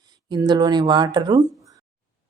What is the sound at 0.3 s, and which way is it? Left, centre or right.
A woman's voice, centre.